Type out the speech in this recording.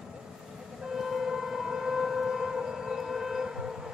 (no speech)